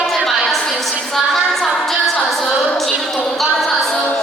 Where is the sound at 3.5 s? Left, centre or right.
Centre.